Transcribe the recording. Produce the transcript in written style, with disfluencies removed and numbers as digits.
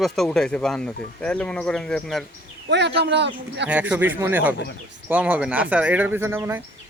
বস্তা উঠাইছে 52-তে, তাহলে মনে করেন যে আপনার ওই একটা আমরা 120 মনে হবে, কম হবে না। আচ্ছা, এটার পিছনে মনে হয়।